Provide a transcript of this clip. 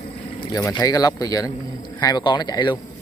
Giờ mình thấy cái lóc bây giờ nó hai ba con nó chạy luôn.